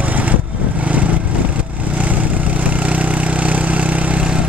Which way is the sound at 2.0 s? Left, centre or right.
Right.